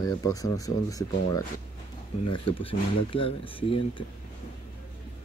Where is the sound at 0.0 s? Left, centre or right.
Centre.